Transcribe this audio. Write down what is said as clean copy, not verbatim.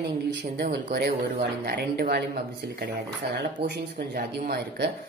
English வந்து உங்களுக்கு ஒரே ஒரு வால்யூம் தான், ரெண்டு வால்யூம் அப்படின்னு சொல்லி கிடையாது. ஸோ அதனால போர்ஷன்ஸ் கொஞ்சம் அதிகமாக இருக்குது.